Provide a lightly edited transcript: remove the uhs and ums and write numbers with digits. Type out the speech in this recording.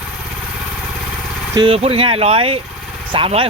คือพูดง่ายๆ300